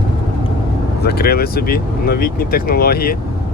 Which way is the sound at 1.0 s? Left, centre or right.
Left.